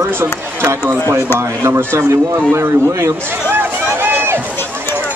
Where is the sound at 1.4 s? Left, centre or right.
Right.